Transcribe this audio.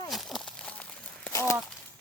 ออก